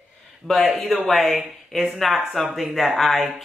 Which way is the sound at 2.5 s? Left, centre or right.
Centre.